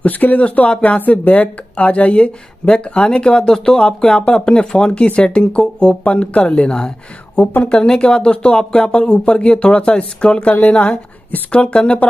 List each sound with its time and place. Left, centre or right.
0.0 s speech: left
7.4 s speech: left
7.7 s speech: left
10.5 s speech: left
11.5 s speech: left